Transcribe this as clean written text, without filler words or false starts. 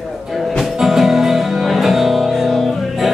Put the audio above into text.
(no speech)